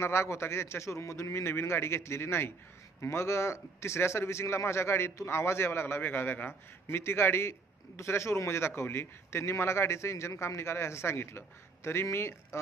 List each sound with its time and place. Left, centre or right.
0.0 s a man's voice: left